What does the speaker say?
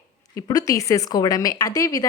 ఇప్పుడు తీసేసుకోవడమే. అదే విధంగా.